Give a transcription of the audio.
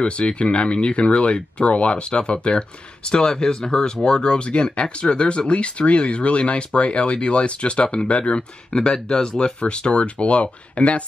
So you can, I mean, you can really throw a lot of stuff up there. Still have his and hers wardrobes. Again, extra, there's at least three of these really nice bright LED lights just up in the bedroom, and the bed does lift for storage below. And that's